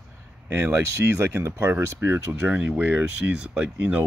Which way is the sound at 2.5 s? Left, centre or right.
Right.